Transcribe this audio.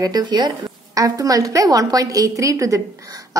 Negative here. I have to multiply 1.83 to the